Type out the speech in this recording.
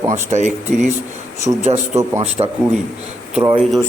5:31, সূর্যাস্ত 5:20। ত্রয়োদশী।